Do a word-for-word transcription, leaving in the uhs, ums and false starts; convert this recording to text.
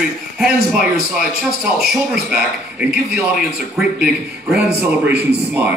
Hands by your side, chest out, shoulders back, and give the audience a great big grand celebration smile.